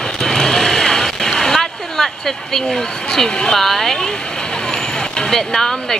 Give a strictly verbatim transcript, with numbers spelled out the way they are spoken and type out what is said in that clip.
Lots and lots of things to buy. Vietnam, the